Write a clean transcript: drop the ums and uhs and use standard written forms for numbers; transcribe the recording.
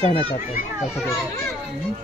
कहना चाहते हैं दर्शकों को?